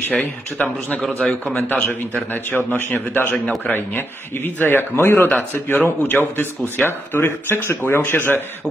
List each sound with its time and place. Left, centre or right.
0.2 s a man's voice: left